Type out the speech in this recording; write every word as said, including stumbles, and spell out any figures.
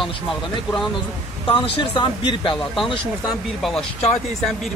Danışmaqdan, ne Quranın olsun. Danışırsan bir bəla, danışmırsan bir bəla, şikayət edirsən bir.